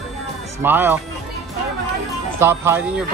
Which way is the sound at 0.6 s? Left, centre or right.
Centre.